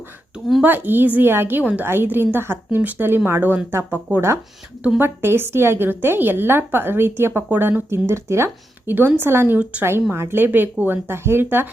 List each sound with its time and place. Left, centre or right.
0.6 s a woman's voice: right
7.9 s speech: right
8.9 s a woman's voice: right